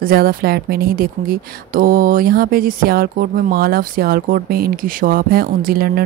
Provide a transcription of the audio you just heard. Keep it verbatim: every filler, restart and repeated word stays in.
ज़्यादा फ्लैट में नहीं देखूँगी। तो यहाँ पे जी सियालकोट में, माल ऑफ सियालकोट में इनकी शॉप है, उनजी लंदन।